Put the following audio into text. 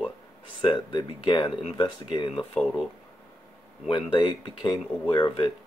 Said they began investigating the photo when they became aware of it.